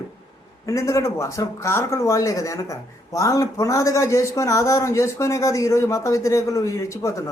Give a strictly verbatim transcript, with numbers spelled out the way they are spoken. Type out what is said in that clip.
ఎందుకంటే అసలు కారకులు వాళ్ళే కదా వెనక. వాళ్ళని పునాదిగా చేసుకొని ఆధారం చేసుకునే కదా ఈరోజు మత వ్యతిరేకులు రెచ్చిపోతున్నారు.